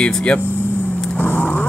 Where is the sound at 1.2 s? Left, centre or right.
Left.